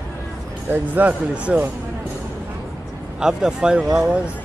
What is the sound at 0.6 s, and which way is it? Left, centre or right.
Speech, right.